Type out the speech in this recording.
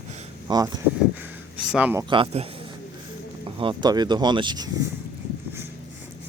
От. Самокати готові до гоночки.